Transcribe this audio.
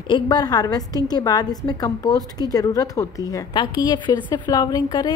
एक बार हार्वेस्टिंग के बाद इसमें कंपोस्ट की जरूरत होती है ताकि ये फिर से फ्लावरिंग करे।